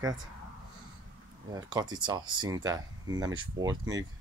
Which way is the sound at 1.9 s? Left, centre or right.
Centre.